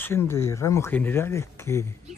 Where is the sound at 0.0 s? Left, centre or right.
Centre.